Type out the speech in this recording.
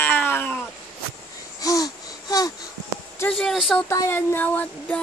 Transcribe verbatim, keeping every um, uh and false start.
Out. Just so tired now. What the?